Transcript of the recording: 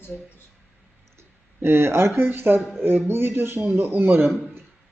Arkadaşlar, bu video sonunda umarım